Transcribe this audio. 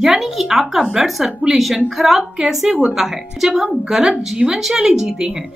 यानी कि आपका ब्लड सर्कुलेशन खराब कैसे होता है? जब हम गलत जीवन शैली जीते हैं।